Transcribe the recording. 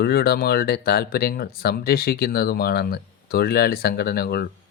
തൊഴിലുടമകളുടെ താൽപ്പര്യങ്ങൾ സംരക്ഷിക്കുന്നതുമാണെന്ന് തൊഴിലാളി സംഘടനകൾ.